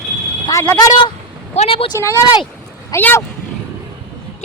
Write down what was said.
Card લગાડો. કોને પૂછીને? અહીંયા ભાઈ, અહીંયા આવ.